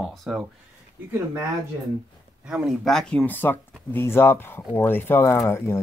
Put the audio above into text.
So you can imagine how many vacuums sucked these up, or they fell down, you know,